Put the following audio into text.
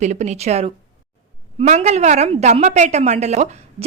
పిలుపునిచ్చారు. మంగళవారం దమ్మపేట మండలం.